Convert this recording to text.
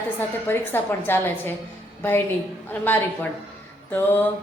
સાથે સાથે પરીક્ષા પણ ચાલે છે ભાઈની અને મારી પણ. તો.